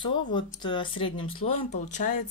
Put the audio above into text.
Вот средним слоем получается.